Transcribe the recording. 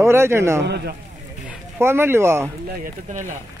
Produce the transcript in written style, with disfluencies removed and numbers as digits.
ಅವರಾಜಣ್ಣ phone ಮಾಡ್ಲಿವಾ? ಇಲ್ಲ, ಎತ್ತನಲ್ಲ.